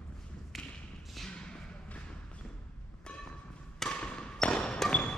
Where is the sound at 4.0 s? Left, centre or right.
Left.